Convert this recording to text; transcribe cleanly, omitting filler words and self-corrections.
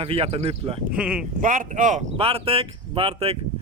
Nawija te nyple. Bartek.